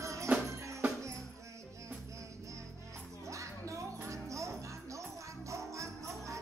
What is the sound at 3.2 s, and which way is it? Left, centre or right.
Music, right.